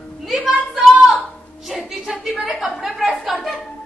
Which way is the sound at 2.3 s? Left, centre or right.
Centre.